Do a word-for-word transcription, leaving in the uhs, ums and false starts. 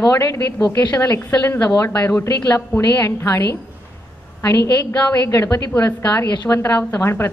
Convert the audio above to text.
Awarded with Vocational Excellence Award by Rotary Club Pune and Thane आणि एक गाव एक गणपती पुरस्कार यशवंतराव चव्हाण.